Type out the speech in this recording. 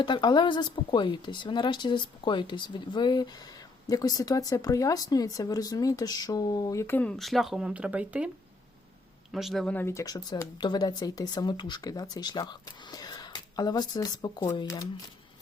Так, але ви заспокоюєтесь, ви нарешті заспокоюєтесь. Ви якось ситуація прояснюється, ви розумієте, що яким шляхом вам треба йти. Можливо, навіть якщо це доведеться йти самотужки, да, цей шлях. Але вас це заспокоює.